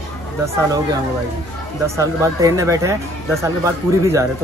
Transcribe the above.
10 साल हो गए होंगे भाई, 10 साल के बाद ट्रेन में बैठे हैं, 10 साल के बाद पुरी भी जा रहे हैं। तो।